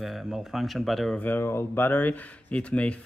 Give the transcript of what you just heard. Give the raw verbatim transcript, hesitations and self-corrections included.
A malfunction battery or very old battery, it may